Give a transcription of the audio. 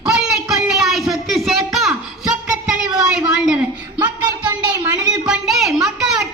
கொள்ளை கொள்ளையாய் சொத்து சேர்க்கா சொக்க தலைவராய் வாழ்ந்தவர். மக்கள் தொண்டை மனதில் கொண்டே மக்கள்.